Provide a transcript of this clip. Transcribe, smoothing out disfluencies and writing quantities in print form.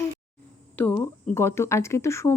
তো আজকে তো।